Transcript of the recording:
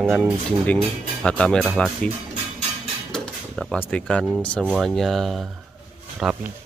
Dengan dinding bata merah lagi, kita pastikan semuanya rapi.